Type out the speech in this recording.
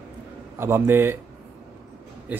अब हमने।